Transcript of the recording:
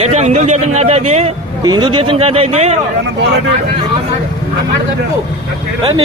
దేశం హిందూ దేశం కాదా ఇది? హిందూ దేశం కాదా ఇది?